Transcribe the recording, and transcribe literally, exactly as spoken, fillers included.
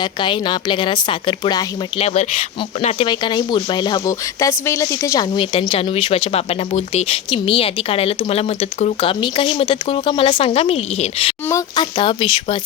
काय ना आपल्या घरात साखरपुडा आहे म्हटल्यावर नातेवाईकांनाही बोलवायला हवं. त्याच वेळेला तिथे जानू येते आणि जानू विश्वाच्या बाबांना बोलते की मी यादी काढायला तुम्हाला मदत करू का, मी काही मदत करू का, मला सांगा, मी लिहेन. मग आता विश्वाचा.